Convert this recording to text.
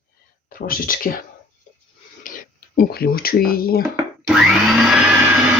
Трошечки включу її.